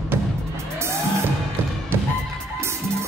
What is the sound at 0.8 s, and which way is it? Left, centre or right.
Music, right.